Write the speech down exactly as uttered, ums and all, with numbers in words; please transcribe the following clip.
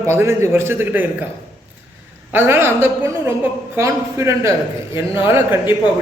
பதினஞ்சு வருஷத்துக்கிட்ட இருக்கான். அதனால் அந்த பொண்ணு ரொம்ப கான்ஃபிடெண்ட்டாக இருக்குது, என்னால் கண்டிப்பாக.